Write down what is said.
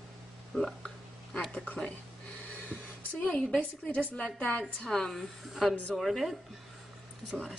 Look at the clay. So yeah, you basically just let that absorb it. There's a lot of